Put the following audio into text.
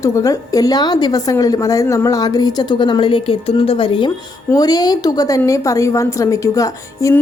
തുകകൾ എല്ലാ ദിവസങ്ങളിലും, അതായത് നമ്മൾ ആഗ്രഹിച്ച തുക നമ്മളിലേക്ക് എത്തുന്നത് വരെയും ഒരേ തുക തന്നെ പറയുവാൻ ശ്രമിക്കുക.